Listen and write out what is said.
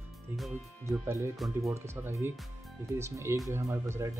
ठीक है, जो पहले 20 वोल्ट के साथ आई थी, ठीक है। इसमें एक जो है हमारे पास रेड।